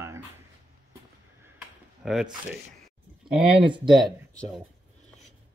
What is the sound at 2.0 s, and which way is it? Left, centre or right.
Speech, centre.